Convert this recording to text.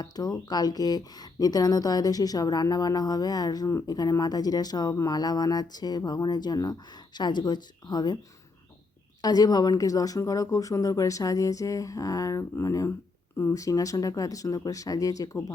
তো কালকে নিত্যানন্দ ত্রয়োদশী সব রান্না বান্না হবে। আর এখানে মাতাজিরা সব মালা বানাচ্ছে ভগবানের জন্য, সাজগোজ হবে। আজকে ভগবানকে দর্শন করো, খুব সুন্দর করে সাজিয়েছে। আর মানে সিংহাসনটাকে এত সুন্দর করে সাজিয়েছে, খুব।